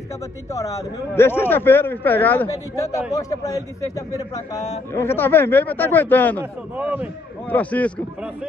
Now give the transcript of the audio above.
Acaba tem torado, viu? Desde sexta-feira, bicho pegado. Eu pedi tanta aposta pra ele de sexta-feira pra cá. Eu já tá vermelho, mas tá aguentando. Qual é seu nome? Francisco. Francisco.